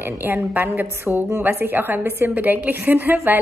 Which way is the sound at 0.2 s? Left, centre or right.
Right.